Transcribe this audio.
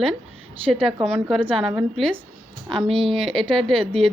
সেটা কমেন্ট করে জানাবেন প্লিজ। আমি এটা দিয়ে।